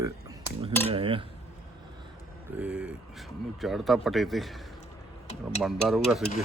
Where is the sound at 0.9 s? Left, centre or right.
Right.